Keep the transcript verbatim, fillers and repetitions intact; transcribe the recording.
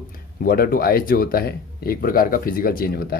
Water to ice जो होता है एक प्रकार का फिजिकल चेंज होता है।